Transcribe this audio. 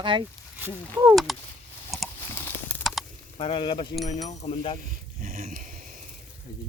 Ay. Para lalabas yung ano, kamandag. Ayan.